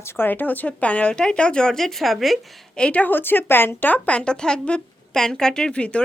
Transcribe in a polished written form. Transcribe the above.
করা। এটা হচ্ছে প্যানেলটা, এটাও জর্জেট ফ্যাব্রিক। এইটা হচ্ছে প্যান্টটা, প্যান্টটা থাকবে প্যান কাটের ভিতরে।